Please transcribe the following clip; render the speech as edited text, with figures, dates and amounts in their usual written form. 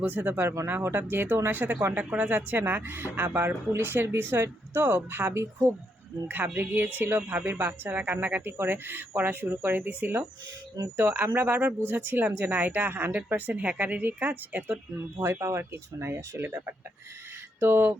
বোঝাতে পারবো না। হঠাৎ যেহেতু ওনার সাথে কন্ট্যাক্ট করা যাচ্ছে না, আবার পুলিশের বিষয় তো ভাবি খুব ঘাবড়ে গিয়েছিল, ভাবির বাচ্চারা কান্নাকাটি করা শুরু করে দিছিল। তো আমরা বারবার বুঝাচ্ছিলাম যে না, এটা 100% হ্যাকারেরই কাজ, এত ভয় পাওয়ার কিছু নাই আসলে ব্যাপারটা। তো।